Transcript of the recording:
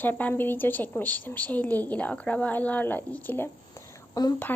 Ben bir video çekmiştim şeyle ilgili, akrabalarla ilgili. Onun part